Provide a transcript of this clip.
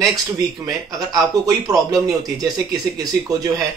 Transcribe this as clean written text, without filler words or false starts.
Next week में अगर आपको कोई प्रॉब्लम नहीं होती, जैसे किसी किसी को जो है।